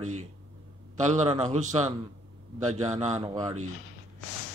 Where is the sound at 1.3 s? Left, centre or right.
Right.